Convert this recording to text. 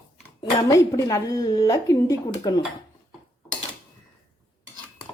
நம்ம இப்படி நல்லா கிண்டி கொடுக்கணும்.